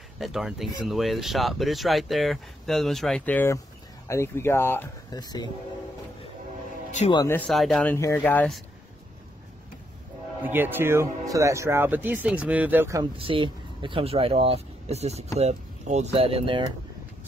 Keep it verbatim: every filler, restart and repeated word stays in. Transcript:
That darn thing's in the way of the shot, but it's right there. The other one's right there. I think we got, let's see, two on this side down in here, guys, to get to, so that shroud. But these things move, they'll come, see, it comes right off. It's just a clip, holds that in there.